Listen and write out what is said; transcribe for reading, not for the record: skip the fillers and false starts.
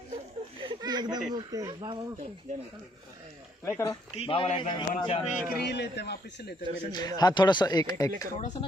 एकदम ओके बाबा, okay. Play करो बाबाला एकदा मन से. एक रील लेते, वापस से लेते. हा, थोडंसं एक एक. थोड़ा सा ना.